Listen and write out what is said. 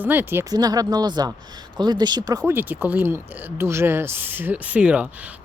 Знаєте, як виноградна лоза. Коли дощі проходять і коли дуже сиро,